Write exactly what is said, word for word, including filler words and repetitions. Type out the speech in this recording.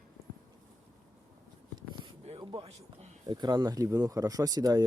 Щоб я його бачив. Екран на глибину хорошо сідає.